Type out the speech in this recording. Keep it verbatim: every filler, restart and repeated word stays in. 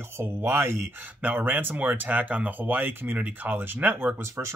Hawaii. Now, a ransomware attack on the Hawaii Community College Network was first